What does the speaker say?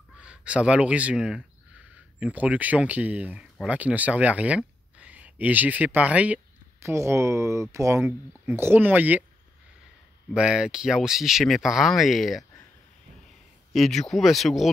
Ça valorise une production qui, voilà, qui ne servait à rien. Et j'ai fait pareil pour un gros noyer qu'il y a aussi chez mes parents. Et du coup, ce gros